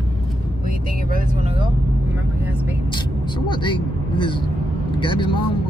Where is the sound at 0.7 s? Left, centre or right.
Right.